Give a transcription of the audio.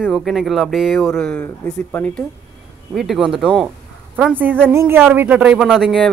ஒகேனக்கல் அப்படியே ஒரு விசிட் பண்ணிவிட்டு வீட்டுக்கு வந்துட்டோம். ஃப்ரெண்ட்ஸ், இதை நீங்கள் யார் வீட்டில் ட்ரை பண்ணாதீங்க.